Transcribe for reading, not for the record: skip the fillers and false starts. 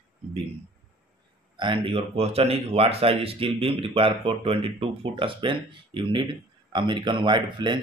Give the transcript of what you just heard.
beam. And your question is, what size steel beam required for 22-foot span? You need American wide flange.